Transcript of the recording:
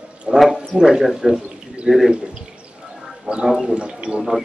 Rakura chaizvo chaizvo kuti riverengwe, vana vakugona kuriona.